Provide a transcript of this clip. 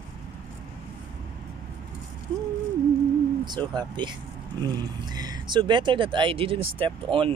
So happy. So better that I didn't step on.